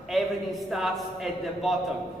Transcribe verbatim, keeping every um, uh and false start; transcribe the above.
Everything starts at the bottom.